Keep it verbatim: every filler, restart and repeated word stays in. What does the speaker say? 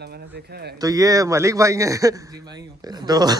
मैंने देखा है। तो ये मलिक भाई हैं। जी मैं ही हूँ। तो।